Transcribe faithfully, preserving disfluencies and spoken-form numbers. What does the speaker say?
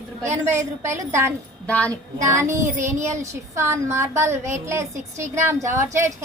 ఎనభై ఐదు రూపాయలు దాని. దాని. దాని రేనియల్ chiffon marble weightless sixty gram georgette.